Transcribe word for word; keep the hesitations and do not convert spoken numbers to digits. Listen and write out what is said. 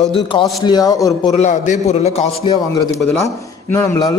அதாவது காஸ்ட்லியாக ஒரு பொருளை அதே பொருளை காஸ்ட்லியாக வாங்குறதுக்கு பதிலாக இன்னும் நம்மளால்.